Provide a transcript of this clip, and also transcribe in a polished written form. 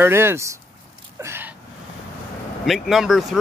There it is. Mink number 3.